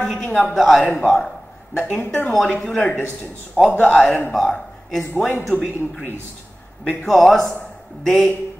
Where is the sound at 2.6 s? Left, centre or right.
Centre.